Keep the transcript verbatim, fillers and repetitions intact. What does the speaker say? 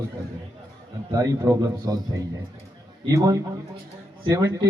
કરી દે અને તારી પ્રોબ્લેમ સોલ્વ થઈ જાય. Even seventy.